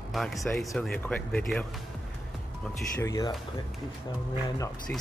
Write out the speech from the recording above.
Like I say, it's only a quick video. I want to show you that quick piece down there, Nopsy